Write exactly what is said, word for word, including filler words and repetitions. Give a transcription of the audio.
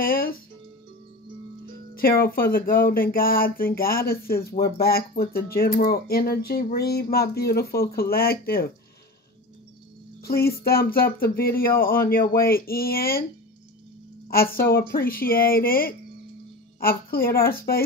Tarot for the Golden Gods and Goddesses. We're back with the general energy read, my beautiful collective. Please thumbs up the video on your way in. I so appreciate it. I've cleared our space.